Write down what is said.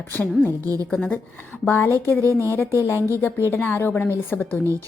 ക്യാപ്ഷനും നൽകിയിരിക്കുന്നത്. ബാലയ്ക്കെതിരെ നേരത്തെ ലൈംഗിക പീഡന ആരോപണം എലിസബത്ത് ഉന്നയിച്ചു.